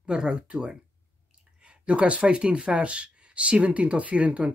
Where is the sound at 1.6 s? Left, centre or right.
Right.